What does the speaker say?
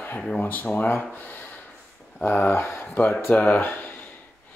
Every once in a while. But